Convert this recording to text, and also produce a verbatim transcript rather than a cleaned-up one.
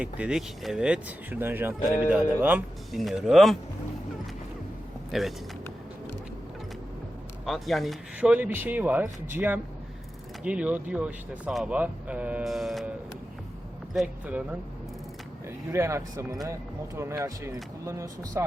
Ekledik. Evet. Şuradan jantlara bir daha Ee, devam. Dinliyorum. Evet. An- Yani şöyle bir şey var. G M geliyor, diyor işte Saab'a eee Vectra'nın e, yürüyen aksamını, motorunu, her şeyini kullanıyorsun.